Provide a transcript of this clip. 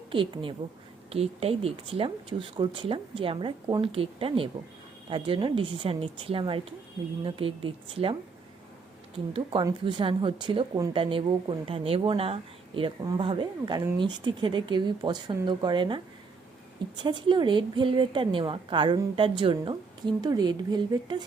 Cake নেব। কেকটাই দেখছিলাম, choose করছিলাম যে আমরা কোন কেকটা নেব, তার জন্য ডিসিশান নিচ্ছিলাম আর কি। বিভিন্ন কেক দেখছিলাম, কিন্তু কনফিউশান হচ্ছিল কোনটা নেব কোনটা নেব না, এরকমভাবে। কারণ মিষ্টি খেতে কেউই পছন্দ করে না। ইচ্ছা ছিল রেড ভেলভেটটা নেওয়া কারণটার জন্য, কিন্তু রেড ভেলভেটটা।